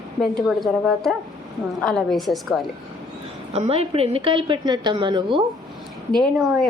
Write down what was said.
మెంతి పొడి తర్వాత అలా వేసేసుకోవాలి. అమ్మా, ఇప్పుడు ఎన్ని కాయలు పెట్టినట్టమ్మా నువ్వు? నేను.